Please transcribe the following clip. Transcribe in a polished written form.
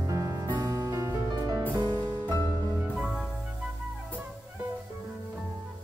(no speech)